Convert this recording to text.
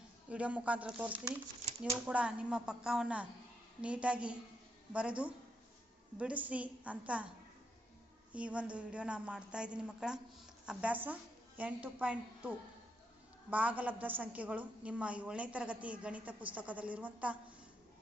Video ಮುಖಾಂತರ ತೋರಿಸ್ತೀನಿ. ನೀವು ಕೂಡ ನಿಮ್ಮ ಪಕ್ಕವನ್ನು ನೀಟಾಗಿ ಬರೆದು ಬಿಡಿಸಿ ಅಂತ ಈ ಒಂದು ವಿಡಿಯೋನ ಮಾಡ್ತಾಯಿದ್ದೀನಿ ಮಕ್ಕಳ. ಅಭ್ಯಾಸ 8.2 ಭಾಗಲಬ್ಧ ಸಂಖ್ಯೆಗಳು ನಿಮ್ಮ 7ನೇ ತರಗತಿ ಗಣಿತ ಪುಸ್ತಕದಲ್ಲಿರುವಂಥ.